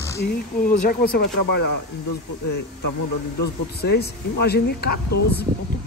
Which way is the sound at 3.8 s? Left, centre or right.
Left.